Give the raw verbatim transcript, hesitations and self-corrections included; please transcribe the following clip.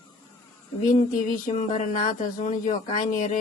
વિનતી વિશંભરનાથ સુણજો કાને રે.